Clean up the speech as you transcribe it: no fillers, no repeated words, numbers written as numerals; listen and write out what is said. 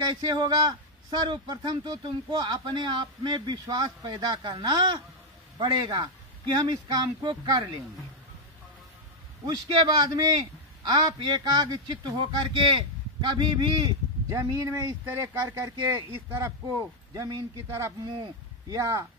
कैसे होगा? सर्वप्रथम तो तुमको अपने आप में विश्वास पैदा करना पड़ेगा कि हम इस काम को कर लेंगे। उसके बाद में आप एकाग्रचित्त होकर के कभी भी जमीन में इस तरह कर करके इस तरफ को जमीन की तरफ मुंह या।